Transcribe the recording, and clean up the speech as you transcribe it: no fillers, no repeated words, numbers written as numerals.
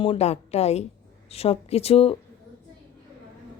ডাকটাই সব কিছু।